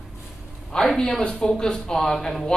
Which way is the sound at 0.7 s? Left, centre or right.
Centre.